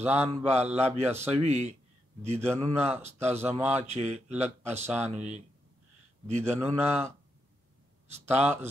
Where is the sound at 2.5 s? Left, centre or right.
Centre.